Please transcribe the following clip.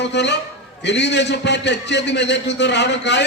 సంవత్సరంలో తెలుగుదేశం పార్టీ అత్యధిక మెజార్టీతో రావడం ఖాయం.